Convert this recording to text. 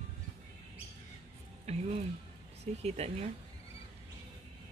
Ayun. See, kita niyo?